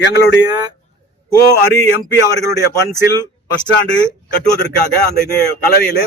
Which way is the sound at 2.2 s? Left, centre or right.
Centre.